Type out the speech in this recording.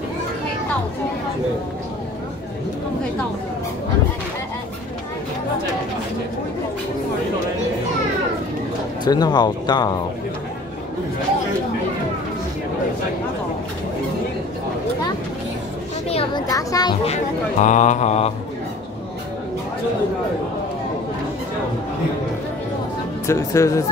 可以倒着，他们可以倒着。真的好大哦！那边我们找下一个。好好。这是。